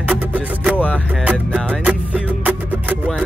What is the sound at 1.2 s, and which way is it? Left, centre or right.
Music, right.